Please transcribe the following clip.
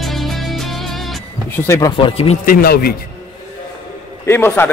Deixa eu sair pra fora aqui pra gente terminar o vídeo. E aí, moçada,